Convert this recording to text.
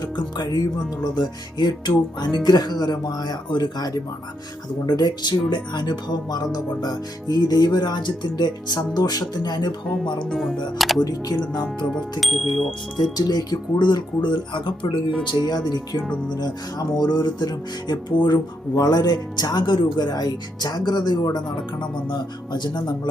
കഴിയുമെന്നുള്ളത് ഏറ്റവും അനുഗ്രഹകരമായ ഒരു കാര്യമാണ്. അതുകൊണ്ട് രക്ഷയുടെ അനുഭവം മറന്നുകൊണ്ട്, ഈ ദൈവരാജ്യത്തിന്റെ സന്തോഷത്തിന്റെ അനുഭവം മറന്നുകൊണ്ട് ഒരിക്കലും നാം പ്രവർത്തിക്കുകയോ തെറ്റിലേക്ക് കൂടുതൽ കൂടുതൽ അകപ്പെടുകയോ ചെയ്യാതിരിക്കേണ്ടതിന് നാം ഓരോരുത്തരും എപ്പോഴും വളരെ ജാഗരൂകരായി ജാഗ്രതയോടെ നടക്കണമെന്ന് വചനം നമ്മളെ.